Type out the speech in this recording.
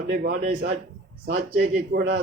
వాడే సాత్యకి కూడా.